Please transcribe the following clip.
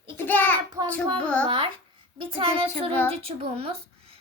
İki Bir de tane pompon çubuk. var. Bir tane çubuk. turuncu çubuğumuz.